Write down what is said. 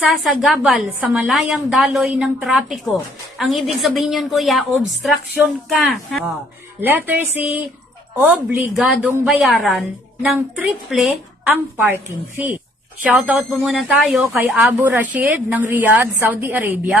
Sasagabal sa malayang daloy ng trapiko. Ang ibig sabihin yun, kuya, obstruction ka. Oh. Letter C, obligadong bayaran ng triple ang parking fee. Shoutout po muna tayo kay Abu Rashid ng Riyadh, Saudi Arabia.